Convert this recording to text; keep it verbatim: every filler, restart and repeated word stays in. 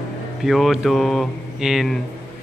Byodo-in.